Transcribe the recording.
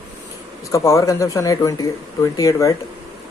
इसका power consumption है 28 वाट।